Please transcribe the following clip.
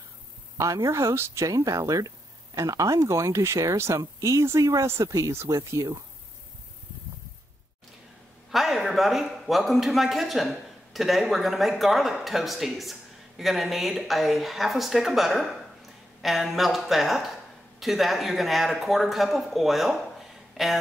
I'm your host, Jane Ballard, and I'm going to share some easy recipes with you. Hi everybody, welcome to my kitchen. Today we're going to make garlic toasties. You're going to need a half a stick of butter and melt that. To that you're going to add a quarter cup of oil and